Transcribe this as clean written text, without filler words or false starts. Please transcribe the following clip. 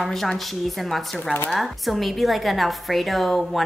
Parmesan cheese and mozzarella. So maybe like an Alfredo